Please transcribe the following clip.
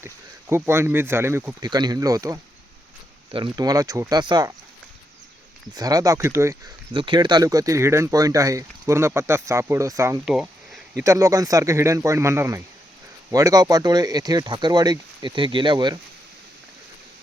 खूप point miss झाले, मी खूप ठिकाणी हिंडलो होतो. तर मी तुम्हाला छोटासा झरा दाखवतोय, जो खेड तालुक्यातील हिडन पॉईंट आहे. पूर्ण पत्ता सांगतो, इतर लोकांसारखं हिडन पॉईंट म्हणणार नाही. वडगाव पाटोळे येथे ठाकरवाडी येथे गेल्यावर.